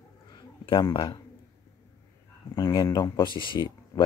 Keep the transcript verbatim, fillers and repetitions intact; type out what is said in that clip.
Gambar menggendong posisi.